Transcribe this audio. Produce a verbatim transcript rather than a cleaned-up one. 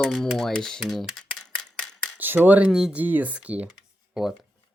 Мощні. Чорні диски. От.